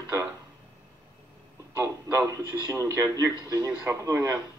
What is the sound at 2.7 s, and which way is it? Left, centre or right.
Speech, right.